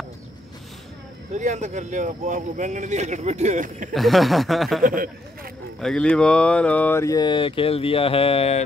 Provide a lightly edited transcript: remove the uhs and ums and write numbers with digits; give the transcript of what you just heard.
कर लिया, वो आपको बैंगन नहीं कट बैठे। अगली बॉल और ये खेल दिया है।